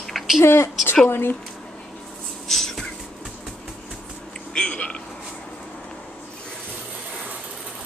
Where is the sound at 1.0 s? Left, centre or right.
Left.